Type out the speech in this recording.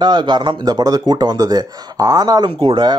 காரணம் இந்த படத்துக்கு கூட்டம் வந்தது. ஆனாலும் கூட